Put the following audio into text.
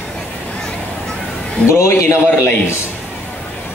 Grow in our lives.